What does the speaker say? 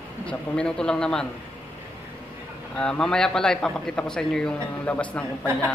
10 minuto lang naman. Mamaya pala ipapakita ko sa inyo yung labas ng kumpanya.